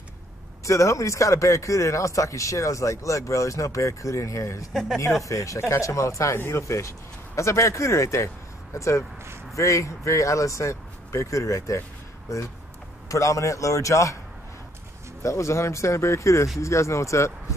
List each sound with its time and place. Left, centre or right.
0.7 s speech: left
6.3 s speech: left
13.1 s speech: left
15.2 s speech: left